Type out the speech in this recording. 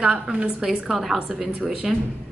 Got from this place called House of Intuition.